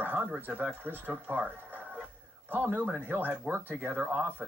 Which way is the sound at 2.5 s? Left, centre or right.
Right.